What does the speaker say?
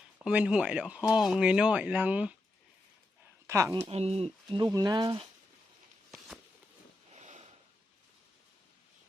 บ่แม่นห้วยดอก ฮ่องน้อยๆ หลังข้างอันลุ่มนา